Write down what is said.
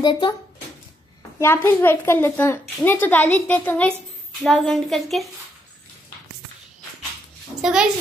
देता हूँ या फिर वेट कर लेता हूँ, नहीं तो डाल ही देता हूँ guys vlog and करके। So guys.